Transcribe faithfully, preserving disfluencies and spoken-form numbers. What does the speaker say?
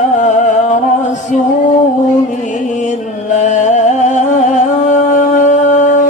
Rasulillah.